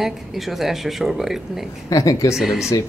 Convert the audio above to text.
És az első sorba jutnék. Köszönöm szépen.